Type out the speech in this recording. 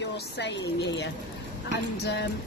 You're saying here. And